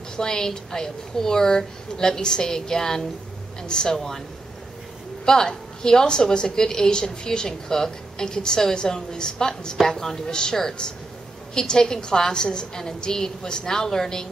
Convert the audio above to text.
Complaint, I abhor, let me say again, and so on. But he also was a good Asian fusion cook and could sew his own loose buttons back onto his shirts. He'd taken classes and indeed was now learning.